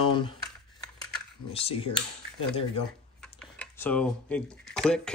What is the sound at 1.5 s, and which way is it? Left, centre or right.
Speech, left.